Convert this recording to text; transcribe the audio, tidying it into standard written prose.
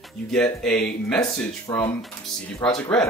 You get a message from CD Projekt Red.